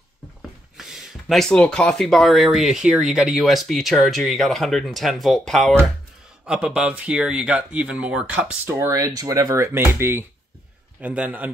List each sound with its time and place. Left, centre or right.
0.7 s a sound: centre
1.7 s speech: centre
6.4 s speech: centre
8.6 s speech: right
8.9 s speech: right
9.7 s speech: right
11.0 s a man's voice: right